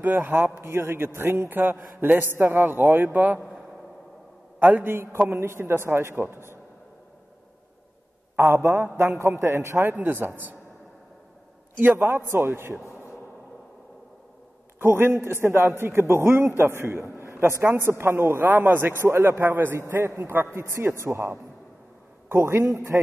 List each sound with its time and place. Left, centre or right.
0.3 s a man's voice: right
4.6 s a man's voice: right
4.8 s a man's voice: right
8.4 s a man's voice: right
11.8 s a man's voice: right
12.1 s a man's voice: right
14.8 s a man's voice: right
18.4 s a man's voice: right